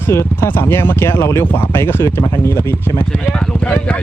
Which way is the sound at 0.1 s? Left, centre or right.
Left.